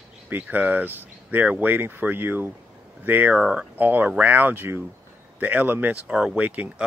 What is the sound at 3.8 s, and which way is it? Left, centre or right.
Speech, right.